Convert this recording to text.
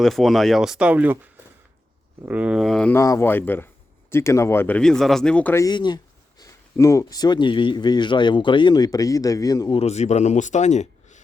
Телефона я оставлю на Viber. Тільки на Viber. Він зараз не в Україні. Ну, сьогодні виїжджає в Україну і приїде він у розібраному стані.